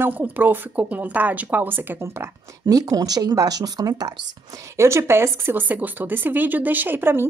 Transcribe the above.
Não comprou, ficou com vontade? Qual você quer comprar? Me conte aí embaixo nos comentários. Eu te peço que, se você gostou desse vídeo, deixe aí pra mim.